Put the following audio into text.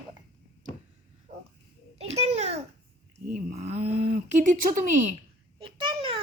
এটা নাও। ই মা, কি দিচ্ছ তুমি? এটা।